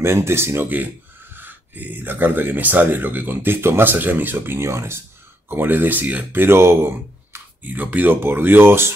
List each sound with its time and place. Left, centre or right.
0.0 s speech: right